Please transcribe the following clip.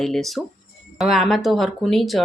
લેશું. હવે આમાં તો હરખું નહીં.